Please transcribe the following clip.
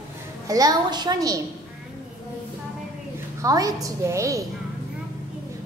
Hello, what's your name? How are you today?